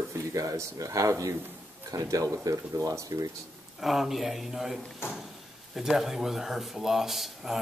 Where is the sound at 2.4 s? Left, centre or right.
Right.